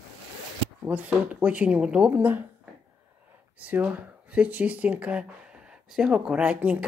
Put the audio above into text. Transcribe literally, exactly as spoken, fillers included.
Вот все очень удобно. Все, все чистенько, все аккуратненько.